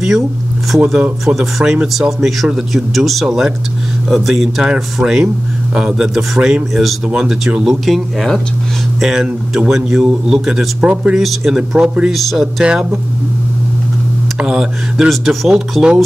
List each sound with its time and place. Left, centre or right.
0.7 s a man's voice: centre
10.8 s speech: centre
11.1 s speech: centre
11.7 s a man's voice: centre
12.1 s speech: centre
14.4 s a man's voice: centre